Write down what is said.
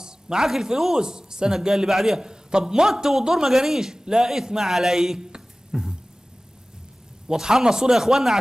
معاك الفلوس السنة الجاية اللي بعديها. طب مت والدور ما جانيش، لا إثم عليك. وضحنا الصورة يا إخواننا.